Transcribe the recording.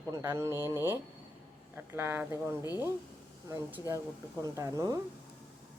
కుట్టుకుంటాను నేనే అట్లా. అదిగోండి, మంచిగా కుట్టుకుంటాను.